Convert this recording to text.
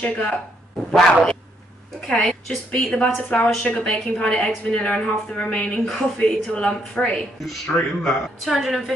Sugar. Wow. Okay, just beat the butter, flour, sugar, baking powder, eggs, vanilla, and half the remaining coffee till lump free. Straight in there. 250.